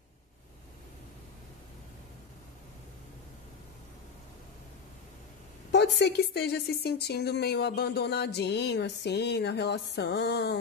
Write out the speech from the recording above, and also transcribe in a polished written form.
Pode ser que esteja se sentindo meio abandonadinho, assim, na relação.